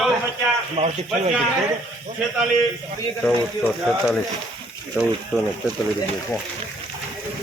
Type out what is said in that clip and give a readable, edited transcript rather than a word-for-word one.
50, 46. 1446, 1446 રૂપિયા છે.